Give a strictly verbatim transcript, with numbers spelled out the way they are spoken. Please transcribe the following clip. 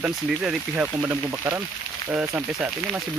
Sendiri dari pihak pemadam kebakaran eh, sampai saat ini masih belum.